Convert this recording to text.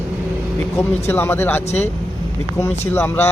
বিক্ষোভ মিছিল আমাদের আছে। বিক্ষোভ মিছিল আমরা।